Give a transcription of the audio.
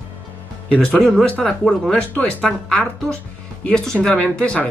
Y el vestuario no está de acuerdo con esto, están hartos y esto sinceramente, ¿sabe?